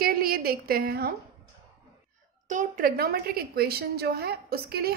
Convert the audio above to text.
के लिए देखते हैं हम। तो ट्रिग्नोमेट्रिक इक्वेशन जो है उसके लिए।